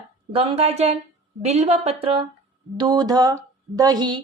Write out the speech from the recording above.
गंगाजल, बिल्वपत्र, दूध, दही.